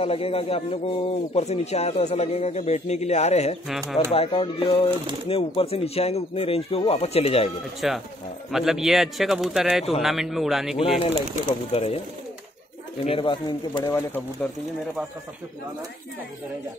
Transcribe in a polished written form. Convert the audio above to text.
लगेगा कि अपने को ऊपर से नीचे आया तो ऐसा लगेगा कि बैठने के लिए आ रहे हैं। और बाइकआउट जो जितने ऊपर से नीचे आएंगे उतने रेंज पे वो वापस चले जाएंगे। अच्छा, मतलब ये अच्छे कबूतर है टूर्नामेंट में उड़ाने के लिए। उड़ाने लायक के कबूतर है ये। मेरे पास में इनके बड़े वाले कबूतर थे। ये मेरे पास का सबसे पुराना कबूतर है।